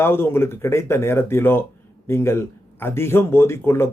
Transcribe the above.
உங்களுக்கு கிடைத்த நேரத்திலோ நீங்கள் அதிகம் ஓதிக்கொள்ள.